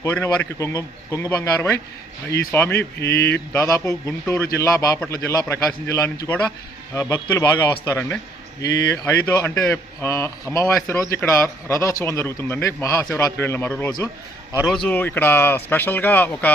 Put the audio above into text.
కోరిన వారికి కొంగు బంగారమై ఈ స్వామి ఈ దాదాపు గుంటూరు జిల్లా, బాపట్ల జిల్లా, ప్రకాశం జిల్లా నుంచి కూడా భక్తులు బాగా వస్తారండి. ఈ ఐదో అంటే అమావాస్య రోజు ఇక్కడ రథోత్సవం జరుగుతుందండి. మహాశివరాత్రి వెళ్ళిన మరో రోజు ఆ రోజు ఇక్కడ స్పెషల్గా ఒక